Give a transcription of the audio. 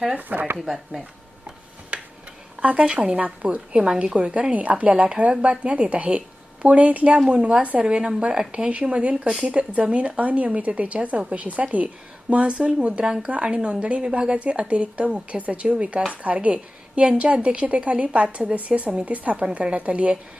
ठळक मराठी बातम्या. आकाशवाणी नागपूर, हेमांगी कुलकर्णी आपल्याला ठळक बातम्या देत आहे. पुणे इथल्या मुंढवा सर्वे नंबर 88 मधील कथित जमीन अनियमिततेच्या चौकशीसाठी महसूल, मुद्रांक आणि नोंदणी विभागाचे अतिरिक्त मुख्य सचिव विकास खारगे यांच्या अध्यक्षतेखाली 5 सदस्यीय समिती स्थापन करण्यात आली आहे.